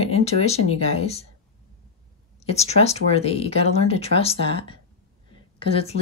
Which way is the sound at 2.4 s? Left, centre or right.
Left.